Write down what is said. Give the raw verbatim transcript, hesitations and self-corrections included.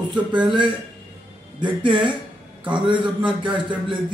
उससे पहले देखते हैं कांग्रेस अपना क्या स्टेप लेती।